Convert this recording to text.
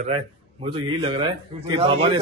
रहा है, मुझे तो यही लग रहा है कि बाबा ने।